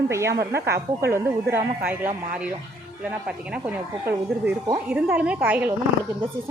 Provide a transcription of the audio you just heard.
பெய்யாமல் இருந்தால் பூக்கள் வந்து உதிராமல் காய்களாக மாறிடும். இல்லைன்னா பார்த்திங்கன்னா கொஞ்சம் பூக்கள் உதிர்வு இருக்கும். இருந்தாலுமே காய்கள் வந்து நம்மளுக்கு இந்த சீசன்.